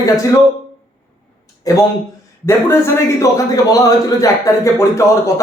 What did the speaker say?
গেছিল এবং ডেপুটেশনে কিন্তু ওখান থেকে বলা হয়েছিল যে 1 তারিখে পরীক্ষা হওয়ার কথা।